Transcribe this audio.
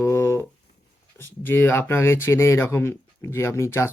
যে আপনাকে চেনে এরকম যে আপনি চাষ।